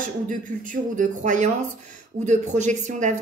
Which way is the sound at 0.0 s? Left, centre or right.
Right.